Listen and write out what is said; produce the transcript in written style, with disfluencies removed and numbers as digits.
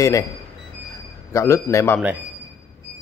Này, gạo lứt nảy mầm này.